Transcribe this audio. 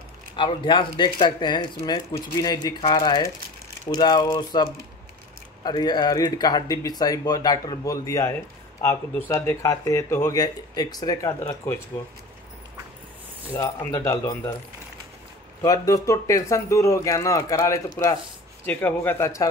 आप लोग ध्यान से देख सकते हैं, इसमें कुछ भी नहीं दिखा रहा है, पूरा वो सब रीढ़ का हड्डी भी सही डॉक्टर बोल दिया है। आपको दूसरा दिखाते हैं तो हो गया एक्सरे का, रखो इसको अंदर डाल दो अंदर। तो दोस्तों टेंशन दूर हो गया ना, करा ले तो पूरा चेकअप होगा तो अच्छा।